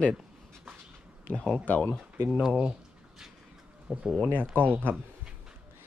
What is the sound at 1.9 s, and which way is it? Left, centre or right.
Speech, centre.